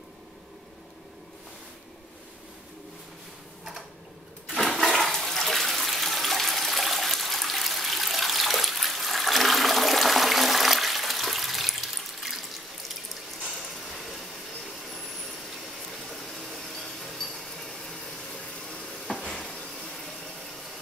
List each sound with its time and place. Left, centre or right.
4.5 s toilet flush: centre
16.1 s a sound: centre
18.7 s stir: centre
19.2 s stir: centre